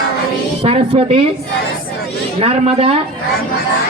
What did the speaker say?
Saraswati, Narmada.